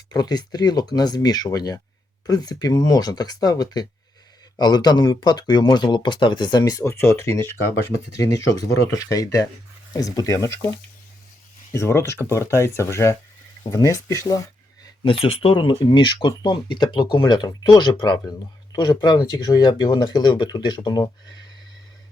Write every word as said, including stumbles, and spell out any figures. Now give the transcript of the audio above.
Проти стрілок на змішування. В принципі, можна так ставити, але в даному випадку його можна було поставити замість оцього трійничка. Бачимо, цей трійничок, звороточка йде з будиночку. І звороточка повертається вже вниз, пішла на цю сторону між котлом і теплоакумулятором. Тоже правильно. Тоже правильно, тільки що я б його нахилив би туди, щоб воно.